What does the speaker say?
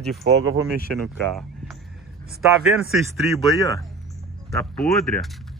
De folga, eu vou mexer no carro. Você tá vendo esse estribo aí, ó? Tá podre, ó.